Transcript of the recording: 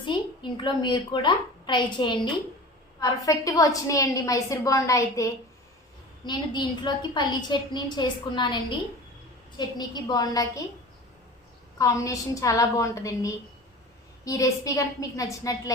ఇంట్లో మీరు కూడా ట్రై చేయండి. పర్ఫెక్ట్గా వచ్చినాయండి మైసూర్ బోండా అయితే. నేను దీంట్లోకి పల్లీ చట్నీ చేసుకున్నానండి. చట్నీకి బోండాకి కాంబినేషన్ చాలా బాగుంటుందండి. ఈ రెసిపీ కనుక మీకు నచ్చినట్లయితే.